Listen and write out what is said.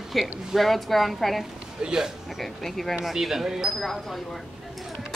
Railroad Square on Friday? Yeah. Okay, thank you very much. Steven. I forgot how tall you are.